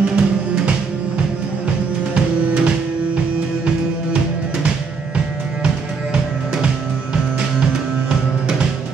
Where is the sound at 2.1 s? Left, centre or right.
Right.